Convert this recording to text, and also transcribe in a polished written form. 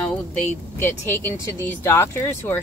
They get taken to these doctors who are